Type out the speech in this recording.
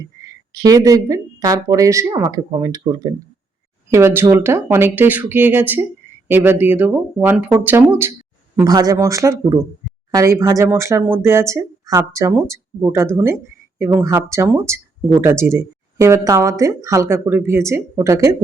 খেয়ে দেখবেন, তারপরে এসে আমাকে কমেন্ট করবেন। এবার ঝোলটা অনেকটাই শুকিয়ে গেছে। এবার দিয়ে দেবো 1/4 চামচ ভাজা মশলার গুঁড়ো। আর এই ভাজা মশলার মধ্যে আছে হাফ চামচ গোটা ধনে এবং হাফ চামচ গোটা জিরে। এবার তাওয়াতে হালকা করে ভেজে ওটাকে।